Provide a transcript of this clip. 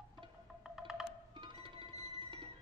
(no speech)